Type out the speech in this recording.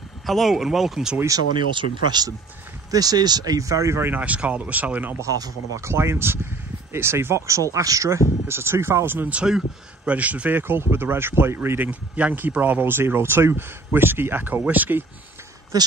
Hello and welcome to We Sell Any Auto in Preston. This is a very, very nice car that we're selling on behalf of one of our clients. It's a Vauxhall Astra. It's a 2002 registered vehicle with the reg plate reading Yankee Bravo 02 Whiskey Echo Whiskey. This